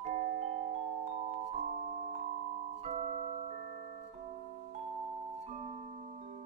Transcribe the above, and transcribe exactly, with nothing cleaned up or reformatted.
(no speech)